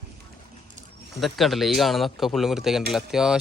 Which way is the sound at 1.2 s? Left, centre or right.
Centre.